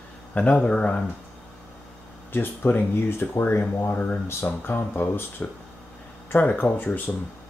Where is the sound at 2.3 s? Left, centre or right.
Left.